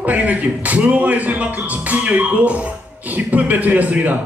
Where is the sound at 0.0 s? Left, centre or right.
Right.